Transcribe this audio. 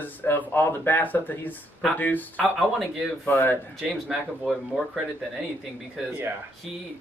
Of all the bad stuff that he's produced. I want to give James McAvoy more credit than anything because he.